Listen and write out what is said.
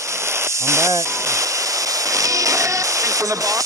I'm back. From the bar.